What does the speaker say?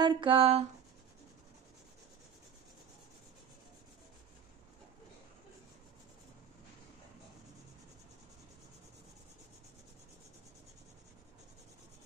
लड़का।